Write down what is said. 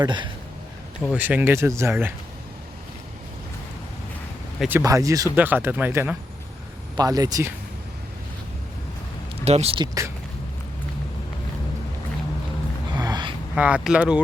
हो, शेंग्याचंच झाड आहे. याची भाजीसुद्धा खातात, माहिती आहे ना, पाल्याची, ड्रमस्टिक. हा आतला रोड.